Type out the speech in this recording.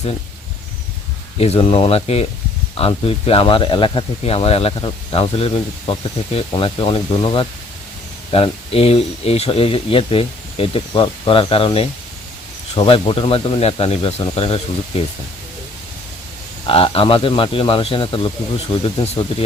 এই জন্য ওনাকে আন্তরিক আমার এলাকা থেকে, আমার এলাকার কাউন্সিলের পক্ষ থেকে ওনাকে অনেক ধন্যবাদ। কারণ এই এই ইয়েতে এটা করার কারণে সবাই ভোটের মাধ্যমে নেতা নির্বাচন করার সুযোগ পেয়েছেন। আমাদের মাটির মানুষের নেতা লক্ষ্মীপুর শহীদুদ্দিন চৌধুরী।